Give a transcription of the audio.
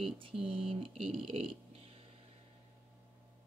1888.